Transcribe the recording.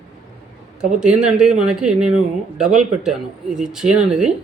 కాకపోతే ఏంటంటే ఇది మనకి నేను డబల్ పెట్టాను. ఇది చైన్ అనేది.